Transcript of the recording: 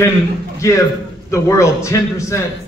Can give the world 10%